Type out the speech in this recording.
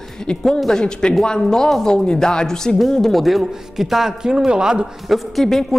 E quando a gente pegou a nova unidade, o segundo modelo que está aqui no meu lado, eu fiquei bem curioso.